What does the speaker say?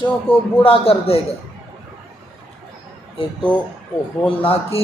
को बूढ़ा कर देगा। एक तो वो होलनाकी।